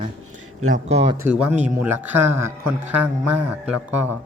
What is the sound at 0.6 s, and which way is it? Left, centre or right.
Speech, right.